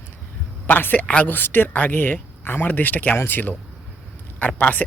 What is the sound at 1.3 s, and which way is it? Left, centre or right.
Speech, left.